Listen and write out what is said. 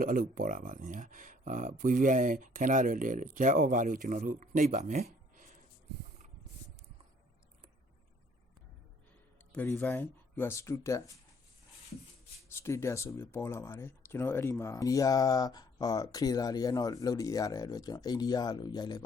အဲ့လိုပေါ်လာပါခင်ဗျာ။အာ VPN ခဏတော့ jet over လို့ကျွန်တော်တို့နှိပ်ပါမယ်။ Verify your status ဆိုပြီးပေါ်လာပါတယ်ကျွန်တော်အဲ့ဒီမှာအိန္ဒိယအာ creator တွေကတော့လုပ်ရတဲ့အတွက်ကျွန်တော်အိန္ဒိယလို့ရိုက်လိုက်ပါ။